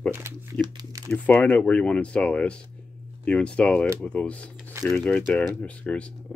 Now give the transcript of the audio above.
But you find out where you want to install this. You install it with those screws right there. There's screws.